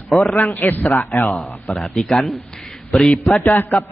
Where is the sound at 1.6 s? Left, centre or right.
Left.